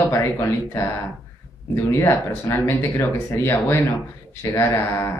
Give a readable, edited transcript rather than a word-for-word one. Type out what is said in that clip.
Para ir con lista de unidad. Personalmente creo que sería bueno llegar a